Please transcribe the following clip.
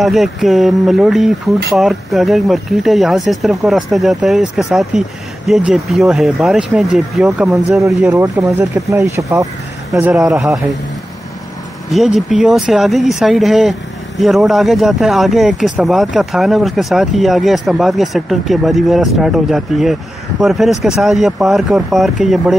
आगे एक melody food park, आगे एक मार्केट है, यहाँ से इस तरफ को रास्ता जाता है। इसके साथ ही ये JPO है। बारिश में JPO का मंज़र और ये रोड का मंज़र कितना ही शफाफ नज़र आ रहा है। ये JPO से आगे की साइड है, ये रोड आगे जाता है। आगे एक इस्लामाबाद का थाना है और उसके साथ ही आगे इस्लामाबाद के सेक्टर की आबादी वगैरह स्टार्ट हो जाती है। और फिर इसके साथ ये पार्क और पार्क के ये बड़े।